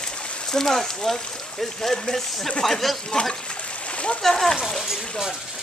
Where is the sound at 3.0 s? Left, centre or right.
Left.